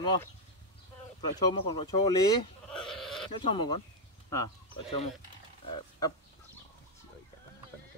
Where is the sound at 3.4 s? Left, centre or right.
Centre.